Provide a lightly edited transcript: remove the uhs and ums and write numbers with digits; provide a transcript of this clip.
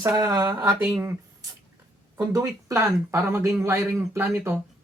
Sa ating conduit plan para maging wiring plan ito.